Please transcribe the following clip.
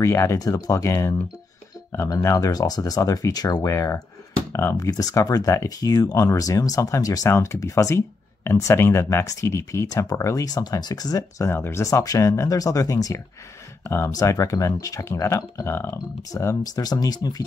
Re-added to the plugin. And now there's also this other feature where we've discovered that if you on resume, sometimes your sound could be fuzzy, and setting the max TDP temporarily sometimes fixes it. So now there's this option, and there's other things here. So I'd recommend checking that out. So there's some nice new features.